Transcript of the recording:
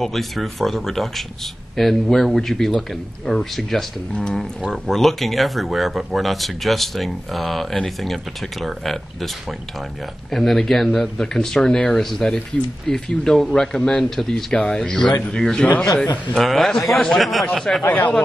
Probably through further reductions. And where would you be looking or suggesting? We're looking everywhere, but we're not suggesting anything in particular at this point in time yet. And then again, the concern there is that if you don't recommend to these guys... Are you ready to do your job? All right. Last question. Hold on.